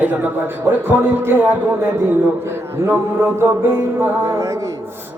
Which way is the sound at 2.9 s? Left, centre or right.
Right.